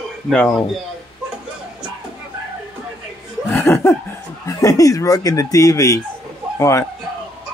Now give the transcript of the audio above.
No. He's rocking the TV. What?